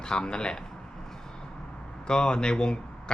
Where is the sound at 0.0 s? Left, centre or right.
Centre.